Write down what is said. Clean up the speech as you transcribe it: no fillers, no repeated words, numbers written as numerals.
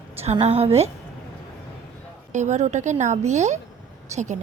ছানা হবে। এবার ওটাকে নাবিয়ে ছেঁকে নেব।